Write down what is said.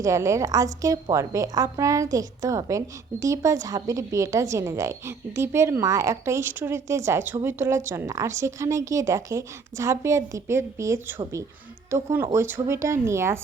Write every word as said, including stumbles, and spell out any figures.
সিরিয়ালের আজকের পর্বে আপনারা দেখতে পাবেন দীপ আর ঝাঁপির বিয়েটা জেনে যায়। দীপের মা একটা স্টোরিতে যায় ছবি তোলার জন্য, আর সেখানে গিয়ে দেখে ঝাঁপি আর দীপের বিয়ের ছবি। তখন ওই ছবিটা নিয়ে আসে।